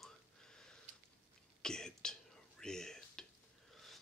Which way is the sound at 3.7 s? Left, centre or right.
Centre.